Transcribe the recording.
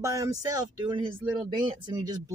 By himself doing his little dance, and he just